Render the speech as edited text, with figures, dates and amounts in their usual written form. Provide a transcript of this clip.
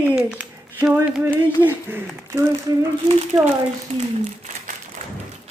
Sorry for this. Sorry for this, Darcy.